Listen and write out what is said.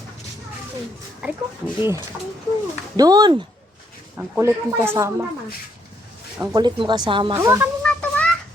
Aray ko. Hindi. Aray ko. Doon! Ang kulit mo kasama. Ang kulit mo kasama ko. Hawakan mo nga ito, ma.